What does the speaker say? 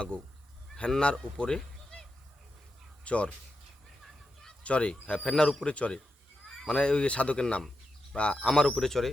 গো ফেন্নার উপরে চরে, হ্যাঁ ফেন্নার উপরে চরে, মানে ওই সাধকের নাম, বা আমার উপরে চড়ে।